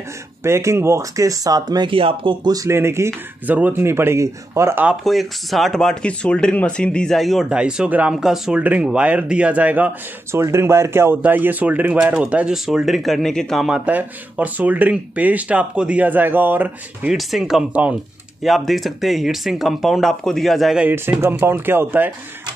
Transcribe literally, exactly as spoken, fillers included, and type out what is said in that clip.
Packing box के साथ में कि आपको कुछ लेने की ज़रूरत नहीं पड़ेगी। और आपको एक साठ वाट की सोल्डरिंग मशीन दी जाएगी और ढाई सौ ग्राम का सोल्डरिंग वायर दिया जाएगा। सोल्डरिंग वायर क्या होता है? ये सोल्डरिंग वायर होता है जो सोल्डरिंग करने के काम आता है। और सोल्डरिंग पेस्ट आपको दिया जाएगा और heat sink compound, ये आप देख सकते हैं heat sink compound आपको दिया जाएगा। Heat sink compound क्या होता है?